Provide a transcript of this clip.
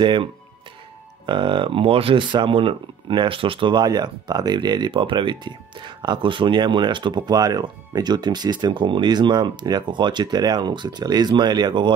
Može samo nešto što valja, pa ga i vrijedi popraviti, ako se u njemu nešto pokvarilo. Međutim, sistem komunizma, ili ako hoćete realnog socijalizma, ili ako